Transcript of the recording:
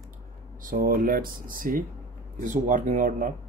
So let's see is it working or not.